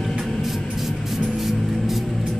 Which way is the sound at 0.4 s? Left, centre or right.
Centre.